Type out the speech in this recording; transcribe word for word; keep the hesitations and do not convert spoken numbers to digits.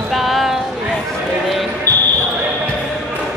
Bye yesterday.